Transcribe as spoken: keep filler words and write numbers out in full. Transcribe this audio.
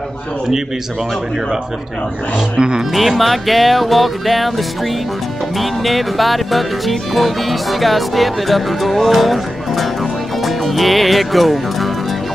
The newbies have only been here about fifteen years. Mm-hmm. Me and my gal walking down the street, meeting everybody but the chief police. You gotta step it up and go. Yeah, go.